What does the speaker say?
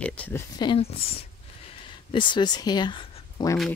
Get to the fence. This was here when we